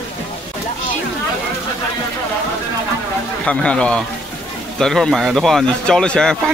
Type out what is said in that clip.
看没看着啊？在这块买的话，你交了钱，发。